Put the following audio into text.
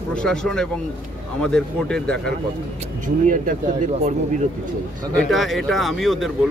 প্রশাসন এবং আমাদের কোর্টের দেখার কথা। জুনিয়র ডাক্তারদের কর্মবিরতি চলছে। এটা আমি ওদের বলবো।